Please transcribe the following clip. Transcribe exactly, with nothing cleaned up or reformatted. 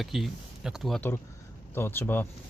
Taki aktuator to trzeba.